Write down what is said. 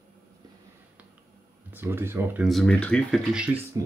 Jetzt sollte ich auch den Symmetriefetischisten